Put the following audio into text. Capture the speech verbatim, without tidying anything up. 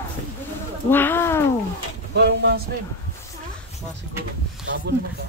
Wow! Parang mas babe. Mas siguro. Tabo naman ka.